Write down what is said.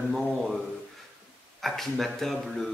Acclimatable.